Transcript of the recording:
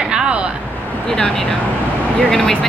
Out. You don't need them. You're going to waste my.